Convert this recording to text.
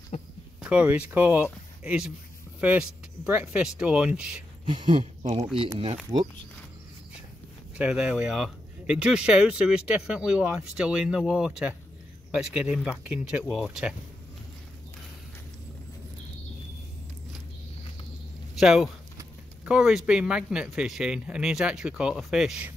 Corey's caught his first breakfast lunch. I won't be eating that. Whoops. So there we are. It just shows there is definitely life still in the water. Let's get him back into water. So Corey's been magnet fishing and he's actually caught a fish.